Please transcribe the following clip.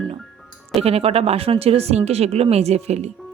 এখানে কটা বাসন ছিল সিঙ্কে, সেগুলো মেজে ফেলি।